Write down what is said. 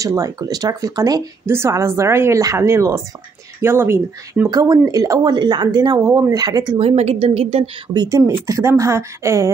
اللايك والاشتراك في القناة، دوسوا على الزراير اللي حوالين الوصفة. يلا بينا. المكون الأول اللي عندنا وهو من الحاجات المهمة جدا جدا وبيتم استخدامها.